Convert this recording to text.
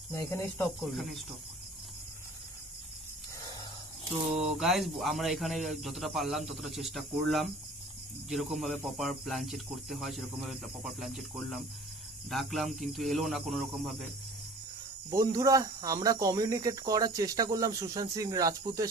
না, এখানেই স্টপ করবি। এখানে স্টপ। তো গাইজ, আমরা এখানে যতটা পারলাম ততটা চেষ্টা করলাম, যেরকম ভাবে প্রপার প্ল্যানচেট করতে হয় সেরকম ভাবে প্রপার প্ল্যানচেট করলাম, ডাকলাম কিন্তু এলো না কোনো রকম ভাবে। বন্ধুরা, আমরা কমিউনিকেট করার চেষ্টা করলাম সুশান্ত সিং রাজপুতের।